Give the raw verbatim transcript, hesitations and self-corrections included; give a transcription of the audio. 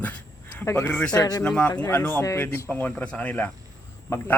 Pagre-research na mga kung ano ang pwedeng pangontra sa kanila. Magta